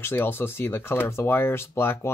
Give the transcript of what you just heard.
Actually also see the color of the wires, black one.